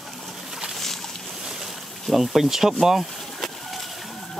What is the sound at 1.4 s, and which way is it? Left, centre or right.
Boat, centre.